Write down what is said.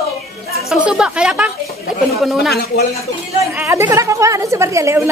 Pangsubo, kaya pa? Ay, punong-puno na. Ah, di ko na kukuha na si Mariel.